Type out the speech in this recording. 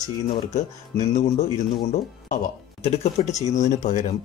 ചെയ്യുന്നവർക്ക് നിന്നുകൊണ്ടോ ഇരുന്നുകൊണ്ടോ ആവാം. തിടുക്കപ്പെട്ട് ചെയ്യുന്നതിന് പകരം.